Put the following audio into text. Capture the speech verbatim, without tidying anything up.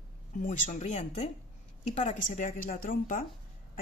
Muy sonriente. Y para que se vea que es la trompa,